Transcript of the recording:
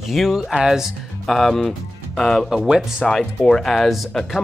You as a website or as a company.